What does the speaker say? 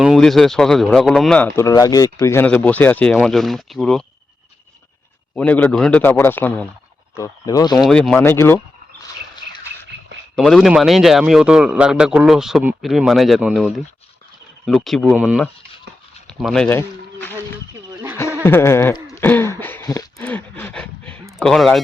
বৌদির সাথে সরাসরি ঝগড়া করলাম না, তো ওটার আগে একটু এখানে এসে বসে আছি আমার জন্য, কি করবো, অনেকগুলো ঢুঁড়ে তারপর আসলাম এখানে। তো দেখো তোমার বৌদি মানে কিলো, তোমাদের বৌদি মানেই যায়, আমি অত রাগ ডাগ করলেও সব ফির মানে যায় তোমাদের বৌদি, লক্ষ্মী বউ আমার না, মানে যায়। কখনো রাগ।